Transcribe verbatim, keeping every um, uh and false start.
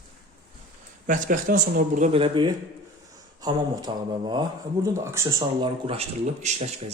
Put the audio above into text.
Mətbəxdən sonra burada belə bir hamam otağı da var. Burada da aksesuarlar quraşdırılıb işlək vəziyyətdə.